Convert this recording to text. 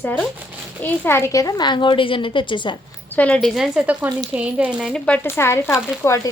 ఈ శారీకి అయితే మ్యాంగో డిజైన్ అయితే వచ్చేసారు. సో ఇలా డిజైన్స్ అయితే కొన్ని చేంజ్ అయినాయండి, but sari fabric quality.